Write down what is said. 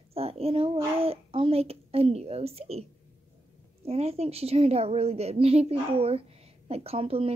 Thought, you know what, I'll make a new OC. And I think she turned out really good. Many people were like complimenting.